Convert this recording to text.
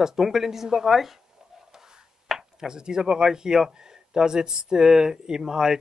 Das dunkel in diesem Bereich. Das ist dieser Bereich hier. Da sitzt eben halt